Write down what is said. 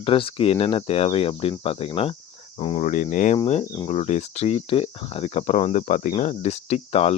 அட்ரஸ்க்கு என்னென்ன தேவை அப்படின்னு பார்த்தீங்கன்னா, உங்களுடைய நேமு, உங்களுடைய ஸ்ட்ரீட்டு, அதுக்கப்புறம் வந்து பார்த்திங்கன்னா டிஸ்ட்ரிக்ட்,